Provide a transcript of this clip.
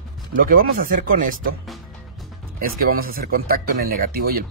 Lo que vamos a hacer con esto es que vamos a hacer contacto en el negativo y el